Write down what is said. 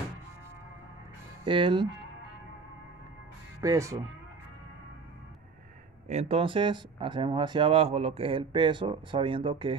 el peso. Entonces hacemos hacia abajo lo que es el peso, sabiendo que